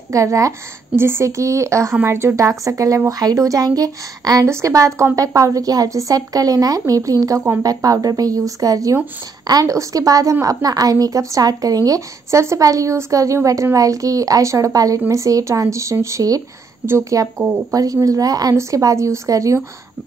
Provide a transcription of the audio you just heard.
कर रहा है, जिससे कि हमारे जो डार्क सर्कल है वो हाइड हो जाएंगे। एंड उसके बाद कॉम्पैक्ट पाउडर की हेल्प से सेट कर लेना है। मेबलिन का कॉम्पैक्ट पाउडर मैं यूज़ कर रही हूँ। एंड उसके बाद हम अपना eye makeup start करेंगे। सबसे पहले यूज़ कर रही हूँ wait and wild की eye shadow palette में से ट्रांजिशन शेड, जो कि आपको ऊपर ही मिल रहा है। एंड उसके बाद यूज़ कर रही हूँ।